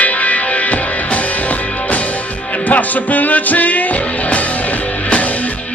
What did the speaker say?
Impossibility.